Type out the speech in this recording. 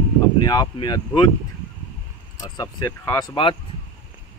अपने आप में अद्भुत। और सबसे खास बात।